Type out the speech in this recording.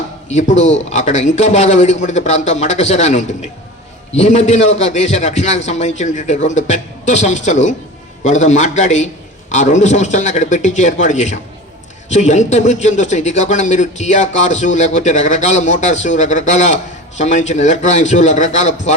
ఇప్పుడు అక్కడ ఇంకా బాగా వెనుకబడిన ప్రాంతం మడకశిర అని ఉంటుంది. ఈ మధ్యన ఒక దేశ రక్షణకు సంబంధించినటువంటి రెండు పెద్ద సంస్థలు వాళ్ళతో మాట్లాడి ఆ రెండు సంస్థలను అక్కడ పెట్టించి ఏర్పాటు చేశాం. సో ఎంత అభివృద్ధి చెందుతుంది. ఇది కాకుండా మీరు కియా కార్సు, లేకపోతే రకరకాల మోటార్సు, రకరకాల సంబంధించిన ఎలక్ట్రానిక్స్, రకరకాల.